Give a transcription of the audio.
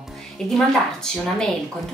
E di mandarci una mail con